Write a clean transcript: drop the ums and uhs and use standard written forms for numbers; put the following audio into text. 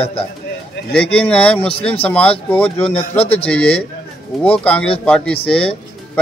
रहता है, लेकिन मुस्लिम समाज को जो नेतृत्व चाहिए वो कांग्रेस पार्टी से।